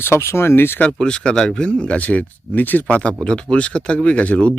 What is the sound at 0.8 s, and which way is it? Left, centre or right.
Speech, left.